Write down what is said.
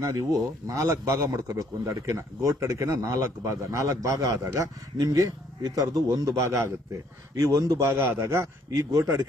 ನೀವು 4 ಭಾಗ ಮಾಡ್ಕೋಬೇಕು. ಒಂದು ಅಡಿಕೆನ, ಗೋಟ್ ಅಡಿಕೆನ 4 ಭಾಗ, 4 ಭಾಗ ಆದಾಗ ನಿಮ್ಗೆ ಈ ತರದ್ದು ಒಂದು ಭಾಗ ಆಗುತ್ತೆ. ಈ ಒಂದು ಭಾಗ ಆದಾಗ ಈ ಗೋಟ್ ಅಡಿಕೆ.